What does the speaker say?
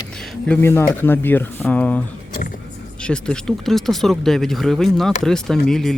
Люмінарк набір 6 штук 349 гривень на 300 мл.